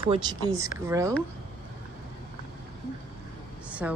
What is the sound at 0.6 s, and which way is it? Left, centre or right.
Speech, centre.